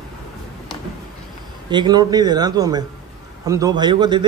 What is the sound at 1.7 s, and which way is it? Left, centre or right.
Speech, centre.